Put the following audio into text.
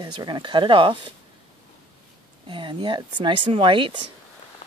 Is we're going to cut it off. And yeah, it's nice and white.